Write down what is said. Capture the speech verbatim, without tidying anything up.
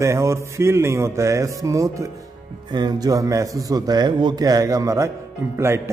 हैं और फील नहीं होता है, स्मूथ जो महसूस होता है, वो क्या आएगा हमारा इम्प्लाइड।